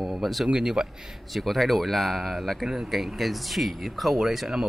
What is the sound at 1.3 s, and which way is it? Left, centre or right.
Speech, centre.